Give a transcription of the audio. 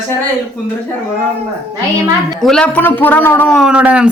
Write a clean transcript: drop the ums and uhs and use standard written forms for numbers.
ಉಲಪ್ಪನು ಪೂರ ನೋಡು ನೋಡ.